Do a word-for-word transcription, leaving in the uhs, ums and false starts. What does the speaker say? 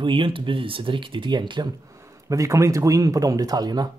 Då är ju inte beviset riktigt egentligen. Men vi kommer inte gå in på de detaljerna.